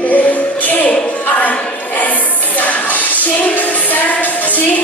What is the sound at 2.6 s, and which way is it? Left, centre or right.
Music, left.